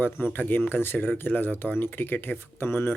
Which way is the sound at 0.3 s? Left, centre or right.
Left.